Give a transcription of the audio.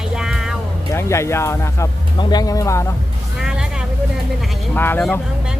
ยาว แบงค์ใหญ่ยาวนะครับ น้องแบงค์ยังไม่มาเนาะ มาแล้วค่ะไม่รู้เดินไปไหน มาแล้วเนาะ น้องแบงค์